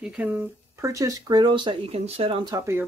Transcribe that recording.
You can purchase griddles that you can set on top of your